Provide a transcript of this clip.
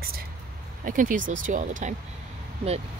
I confuse those two all the time, but.